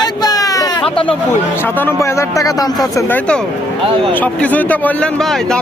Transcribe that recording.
97। 97,000 টাকা দাম চাচ্ছেন, তাই তো? সবকিছুই তো বললেন ভাই। দাম।